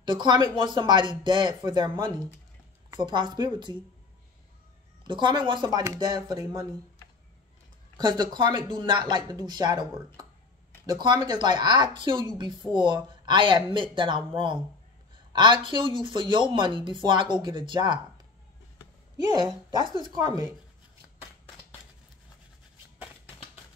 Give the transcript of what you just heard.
The karmic wants somebody dead for their money, for prosperity. The karmic wants somebody dead for their money. Because the karmic do not like to do shadow work. The karmic is like, I kill you before I admit that I'm wrong. I kill you for your money before I go get a job. Yeah, that's this karmic.